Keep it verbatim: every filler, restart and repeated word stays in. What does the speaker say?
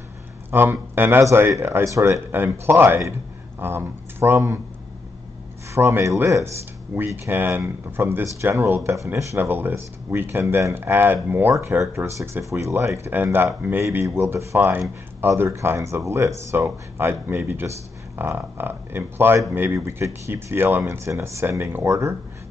Um, and as I, I sort of implied, um, from, from a list, we can, from this general definition of a list, we can then add more characteristics if we liked, and that maybe will define other kinds of lists. So I maybe just uh, uh, implied maybe we could keep the elements in ascending order.